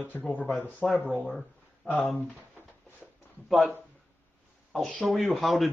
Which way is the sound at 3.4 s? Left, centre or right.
Centre.